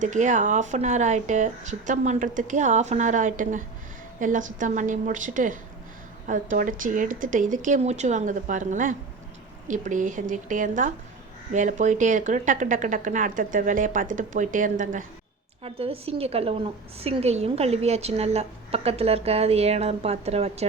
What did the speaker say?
இதுக்கே of an hour ஆகிட்டு, சுத்தம் பண்ணுறதுக்கே of an hour ஆகிட்டுங்க. எல்லாம் சுத்தம் பண்ணி முடிச்சுட்டு அதை தொடச்சி எடுத்துட்டு இதுக்கே மூச்சு வாங்குது பாருங்களேன். இப்படி செஞ்சுக்கிட்டே இருந்தால் வேலை போயிட்டே இருக்கிறோம். டக்கு டக்கு டக்குன்னு அடுத்தடுத்த வேலையை பார்த்துட்டு போயிட்டே இருந்தாங்க. அடுத்தது சிங்கை கழுவணும். சிங்கையும் கழுவியாச்சு நல்லா. பக்கத்தில் இருக்க அது ஏனம் பாத்திரம் வச்ச.